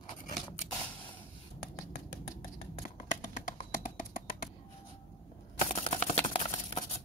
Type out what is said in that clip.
(no speech)